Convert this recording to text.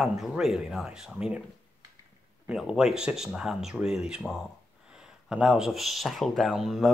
Hand's really nice. I mean, you know, the way it sits in the hand's really smart. And now as I've settled down.